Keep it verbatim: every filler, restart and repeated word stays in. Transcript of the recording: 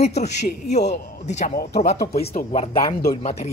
Retroscena, io diciamo ho trovato questo guardando il materiale.